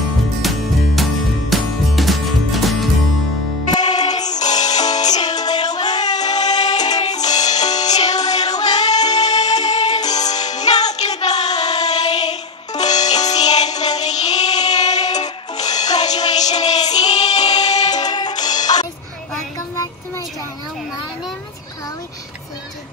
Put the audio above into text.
Two little words, two little words, not goodbye. It's the end of the year. Graduation is here. Welcome back to my channel. My name is Chloe. So